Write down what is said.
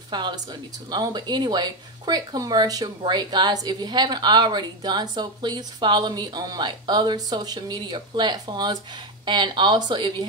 File is going to be too long, but anyway, quick commercial break, guys. If you haven't already done so, please follow me on my other social media platforms. And also, if you